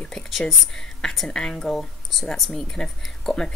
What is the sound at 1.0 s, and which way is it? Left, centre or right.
Speech, centre.